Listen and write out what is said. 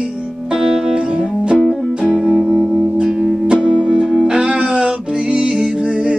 I'll be there.